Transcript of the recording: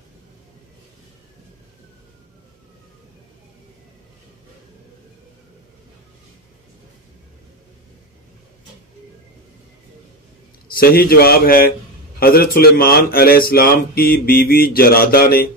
सही जवाब है हज़रत सुलेमान अलैहिस्सलाम की बीवी जरादा ने।